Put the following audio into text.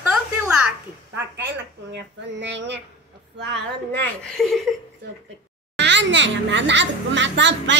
Tantilac.